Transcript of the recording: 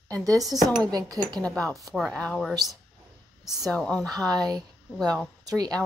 And this has only been cooking about 4 hours. So on high, well, 3 hours.